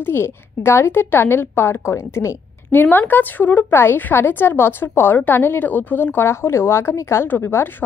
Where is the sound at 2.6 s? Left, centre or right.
Left.